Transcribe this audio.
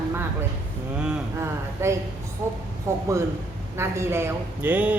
มากเลย ได้ครบ60,000 นาทีแล้ว เย้